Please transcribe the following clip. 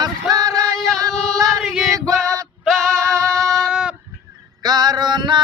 ಎಲ್ಲರಿಗೆ ಗೊತ್ತ. ಕರುಣ.